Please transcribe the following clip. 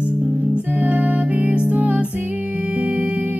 Se ha visto así.